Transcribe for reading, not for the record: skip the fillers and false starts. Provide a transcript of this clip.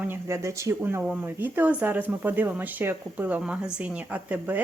Глядачі, у новому відео. Зараз ми подивимося, що я купила в магазині АТБ.